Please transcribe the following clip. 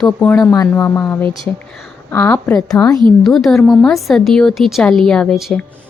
મહત્વપૂર્ણ માનવામાં આવે છે. આ પ્રથા હિન્દુ ધર્મમાં સદીઓથી ચાલી આવે છે.